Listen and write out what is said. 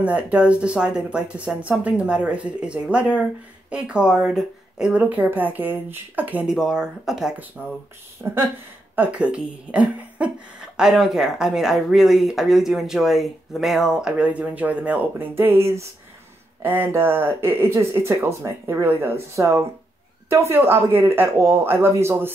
That does decide they would like to send something, no matter if it is a letter, a card, a little care package, a candy bar, a pack of smokes, a cookie. I don't care. I mean, I really do enjoy the mail. I really do enjoy the mail opening days. And it tickles me. It really does. So don't feel obligated at all. I love you all the